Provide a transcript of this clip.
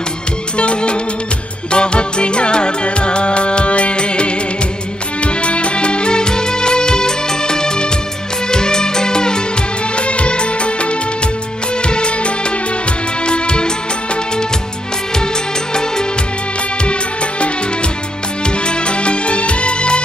तुम बहुत याद आए।